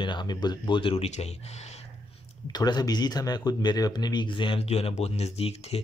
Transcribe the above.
है ना हमें बहुत ज़रूरी चाहिए। थोड़ा सा बिज़ी था मैं खुद, मेरे अपने भी एग्ज़ाम्स जो है ना बहुत नज़दीक थे।